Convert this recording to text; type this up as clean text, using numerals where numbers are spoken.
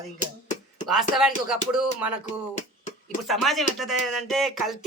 ఇంకా వాస్తవానికి ఒకప్పుడు మనకు ఇప్పుడు సమాజం ఎట్లా తయారైందంటే కల్తీ.